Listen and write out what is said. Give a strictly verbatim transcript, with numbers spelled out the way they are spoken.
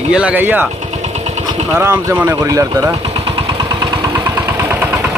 ইয়ে লাগাইয়া আরামসে মানে করিলার তারা।